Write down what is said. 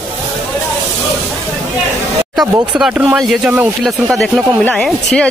का box cartoon माल ये जो हमें ऊटी लहसुन का देखने को मिला है। 6।